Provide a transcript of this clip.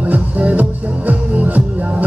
一切都献给你，只要。